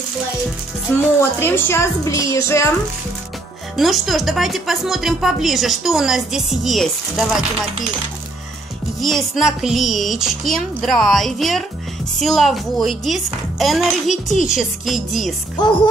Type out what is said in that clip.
Смотрим сейчас ближе. Ну что ж, давайте посмотрим поближе, что у нас здесь есть. Давайте, Тимофей. Есть наклеечки, драйвер, силовой диск, энергетический диск. Ого!